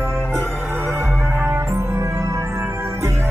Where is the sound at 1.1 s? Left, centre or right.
Right.